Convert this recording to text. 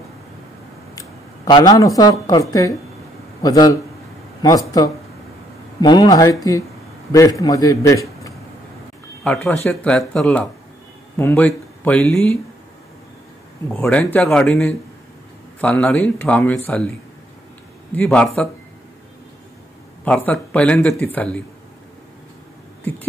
कालानुसार करते बदल मस्त, म्हणून आहे ती बेस्टमध्ये बेस्ट. 1873ला मुंबईत पहिली घोड्यांच्या गाडीने चालणारी ट्रामवे चालली, जी भारतात पहिल्यांदा ती चालली. तिची.